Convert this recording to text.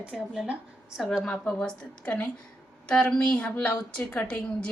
आपल्याला सगळं मापं बसतात का नाही. तर मी ह्या ब्लाऊजची कटिंग जी.